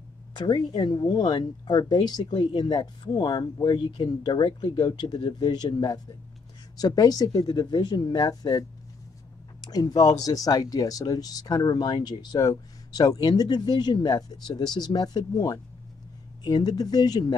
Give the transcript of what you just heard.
3 and 1 are basically in that form where you can directly go to the division method. So basically the division method involves this idea. So let me just kind of remind you. So in the division method, so this is method 1. In the division